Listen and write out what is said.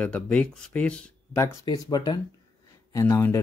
The backspace button, and now enter.